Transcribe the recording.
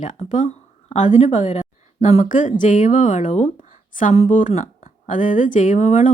അപ്പോൾ അതിനു പകരം നമുക്ക് ജൈവവളവും സമ്പൂർണ്ണ, അതായത് ജൈവവളം.